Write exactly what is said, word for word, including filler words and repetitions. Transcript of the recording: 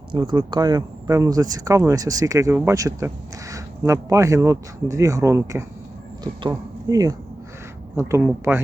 Викликає певну зацікавленість, оскільки, як ви бачите, на пагін от дві гронки. Тобто і на тому пагіні.